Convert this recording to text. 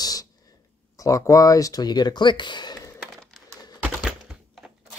Clockwise till you get a click.